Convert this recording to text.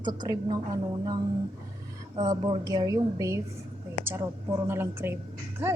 Kakrib ng ano, ng burger, yung beef. Ay, charot, puro na lang crave.